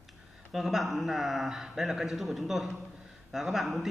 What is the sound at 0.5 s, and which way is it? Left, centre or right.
A man's voice, centre.